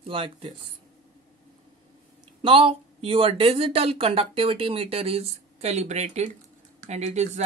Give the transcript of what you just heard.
Like this. Now your digital conductivity meter is calibrated and it is